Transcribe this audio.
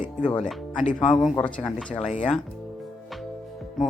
ഇതുപോലെ അടിഭാഗവും കുറച്ച് കണ്ടിച്ച് കളയുക.